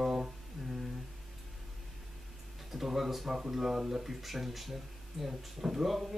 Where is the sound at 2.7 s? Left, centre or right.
Centre.